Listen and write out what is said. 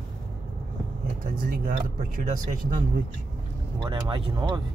Tá desligado a partir das 7 da noite. Agora é mais de 9.